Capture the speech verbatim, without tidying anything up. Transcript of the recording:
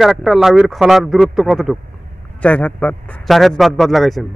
আর একটা লাউয়ের খোলার দূরত্ব কতটুকু? চার হাত বাদ। চার হাত বাদ বাদ লাগাইছেন।